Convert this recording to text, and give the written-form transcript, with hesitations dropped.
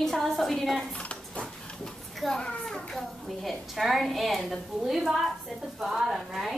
You tell us what we do next? Go. Go. We hit turn in, the blue box at the bottom, right?